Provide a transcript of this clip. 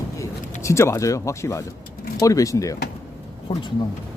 진짜 맞아요. 확실히 맞아. 허리 몇인데요? 허리 존나.